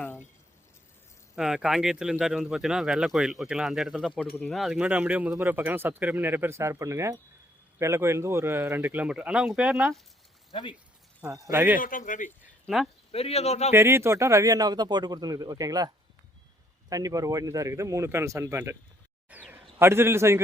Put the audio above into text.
காங்கேயத்தில் இருந்தார் வந்து பார்த்தீங்கன்னா வெள்ளை கோயில், ஓகேங்களா? அந்த இடத்துல தான் போட்டு கொடுங்க. அதுக்கு முன்னாடி நம்முடைய முதமுறை பார்க்கலாம், சப்ஸ்கிரைப் பண்ணி நிறைய பேர் ஷேர் பண்ணுங்கள். வெள்ளை கோயிலேருந்து ஒரு 2 கிலோமீட்டர். அண்ணா, உங்கள் பேர்ண்ணா? ரவி. ரவி. தோட்டம் ரவி. அண்ணா? பெரிய தோட்டம். பெரிய தோட்டம் ரவி அண்ணாவுக்கு தான் போட்டு கொடுத்துருக்குது, ஓகேங்களா? தண்ணி பாரு ஓடினு தான் இருக்குது. 3 panel Sun pant. அடுத்த ரிலீஸ்.